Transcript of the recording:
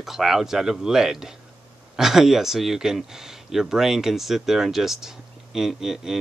Clouds out of lead. Yeah, so your brain can sit there and just